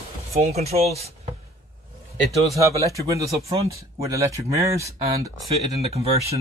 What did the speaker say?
Phone controls. It does have electric windows up front with electric mirrors, and fitted in the conversion.